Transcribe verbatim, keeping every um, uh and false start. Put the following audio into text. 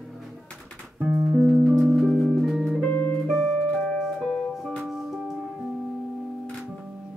(no speech)